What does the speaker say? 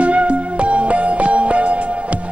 (no speech)